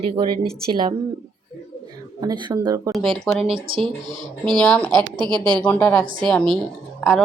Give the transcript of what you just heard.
করে নিচ্ছিলাম, অনেক সুন্দর করে বের করে নিচ্ছি। মিনিমাম 1 থেকে 1.5 ঘন্টা রাখছি আমি। আরও।